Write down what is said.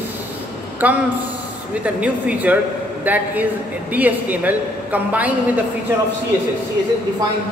Comes with a new feature, that is DHTML combined with the feature of CSS. CSS define